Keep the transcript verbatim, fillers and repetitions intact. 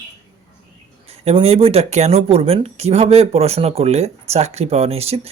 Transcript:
এবং এই বইটা কেন পড়বেন, কিভাবে পড়াশোনা করলে চাকরি পাওয়া নিশ্চিত।